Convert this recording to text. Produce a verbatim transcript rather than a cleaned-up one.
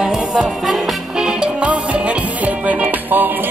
นะสิ น้องจึงเห็นพี่เป็นของที่